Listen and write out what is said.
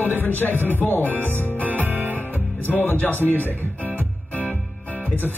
All different shapes and forms. It's more than just music. It's a